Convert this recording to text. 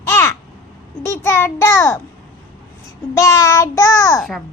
ॲ, डीचा ड, बॅड.